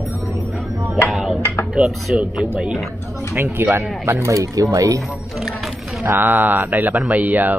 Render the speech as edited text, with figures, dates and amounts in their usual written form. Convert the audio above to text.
Wow, cơm sườn kiểu Mỹ. Anh kêu anh bánh mì kiểu Mỹ. À, đây là bánh mì.